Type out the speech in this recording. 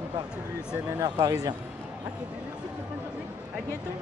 Une partie du CNNR parisien. Ok, ben merci, bonne journée. À bientôt.